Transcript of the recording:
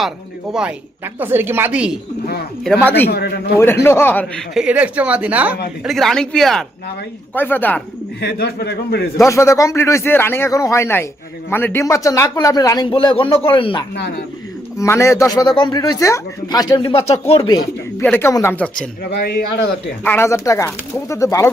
ও ভাই, ডাক্তার, এটা কি মাদি? হ্যাঁ। এটা মাদি? ও, এটা নর, এটা হচ্ছে মাদি না? এটা কি রানিং পিয়ার? না ভাই। কয় ফেদার? 10 টাকা কমপ্লিট হয়েছে। 10 ফেদার কমপ্লিট হয়েছে, রানিং এখনো হয় নাই। মানে ডিম বাচ্চা না করলে আপনি রানিং বলে গণ্য করেন না? না না। মানে 10 পাতা কমপ্লিট হয়েছে, ফার্স্ট টাইম ডিম বাচ্চা করবে। পিয়ারটা কেমন দাম চাচ্ছেন? এটা ভাই 8,000 টাকা। 8,000 টাকা। কবুতর তো ভালো।